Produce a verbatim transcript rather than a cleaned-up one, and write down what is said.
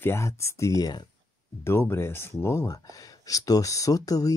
Препятствия. Доброе слово, что сотовый.